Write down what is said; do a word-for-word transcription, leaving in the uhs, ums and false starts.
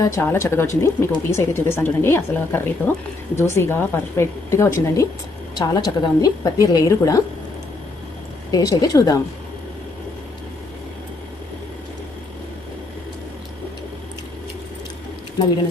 చాలా చక్కగా వచ్చింది. మీకు పీస్ అయితే చూపిస్తాను చూడండి. అసలు కర్రీతో జ్యూసీగా పర్ఫెక్ట్గా వచ్చిందండి. చాలా చక్కగా ఉంది. ప్రతి లేయరు కూడా. టేస్ట్ అయితే చూద్దాం. నా వీడియో.